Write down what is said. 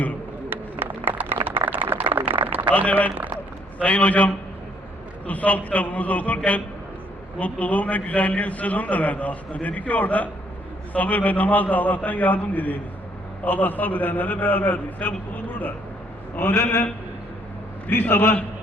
Az evvel Sayın Hocam kutsal kitabımızı okurken mutluluğun ve güzelliğin sırrını da verdi aslında. Dedi ki orada sabır ve namazla Allah'tan yardım dileyiniz. Allah sabredenlerle beraberdir. İşte mutluluk burada. O nedenle bir sabah.